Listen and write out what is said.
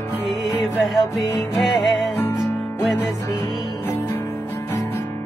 Give a helping hand when there's need.